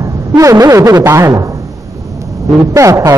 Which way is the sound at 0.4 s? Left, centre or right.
Right.